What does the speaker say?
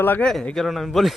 লাগে, এই কারণে আমি বলি।